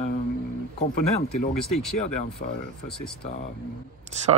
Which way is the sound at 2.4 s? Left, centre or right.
Left.